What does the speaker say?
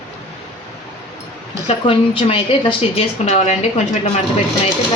ఇట్లా కొంచెం అయితే ఇట్లా స్టిచ్ చేసుకుని రావాలండి. కొంచెం ఇట్లా మడత పెట్టుకుని అయితే ఇట్లా.